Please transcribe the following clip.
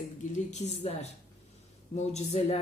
Sevgili ikizler, mucizeler.